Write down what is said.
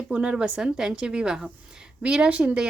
पुनर्वसन, त्यांचे विवाह. वीरा शिंदे.